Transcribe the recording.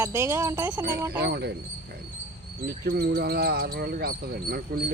పెద్దగా ఉంటాయి, చిన్నగా ఉంటాయి? ఉంటాయండి కాయలు. నిత్యం 306 రోజులకి వస్తుందండి మన కుండీలో.